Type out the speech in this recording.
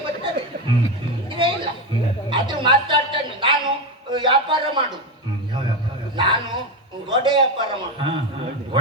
ಬರ್ತದೆ. ತೊಂದ್ರೆ ಇಲ್ಲ. ಅದು ಮಾತಾಡ್ತೇನೆ ನಾನು. ವ್ಯಾಪಾರ ಮಾಡುದು. ಯಾವ ವ್ಯಾಪಾರ? ನಾನು ಗೋಡೆ ವ್ಯಾಪಾರ ಮಾಡುದು.